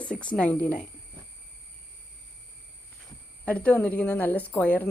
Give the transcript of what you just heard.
699. അടുത്ത് വന്നിരിക്കുന്നത് നല്ല സ്ക്വയർ.